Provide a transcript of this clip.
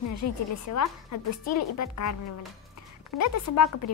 Жители села отпустили и подкармливали. Когда-то собака.